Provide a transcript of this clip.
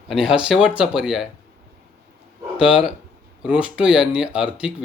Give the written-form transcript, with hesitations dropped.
आणि हा शेवटचा पर्याय, तर रोस्टो यांनी आर्थिक.